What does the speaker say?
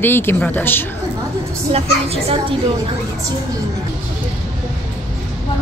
Kim Pradesh. La felicità ti dona.